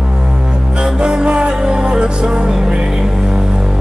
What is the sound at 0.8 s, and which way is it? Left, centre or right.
Music, centre.